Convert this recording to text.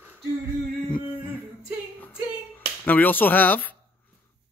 Do, do, do, do, do, ting, ting. Now we also have